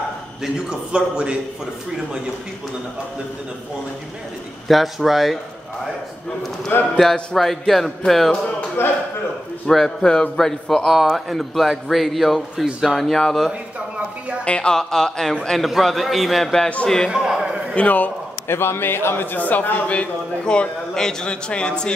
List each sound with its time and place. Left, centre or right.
0.4 s a man's voice: centre
4.6 s speech: centre
7.0 s speech: centre
8.3 s a man's voice: left
9.7 s a man's voice: centre
13.5 s speech: right
14.4 s a man's voice: centre
15.6 s speech: centre
16.8 s a man's voice: centre
17.2 s a man's voice: centre
17.7 s a man's voice: left
18.5 s a man's voice: left
19.3 s a man's voice: left